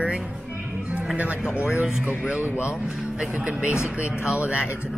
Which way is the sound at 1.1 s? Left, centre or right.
Right.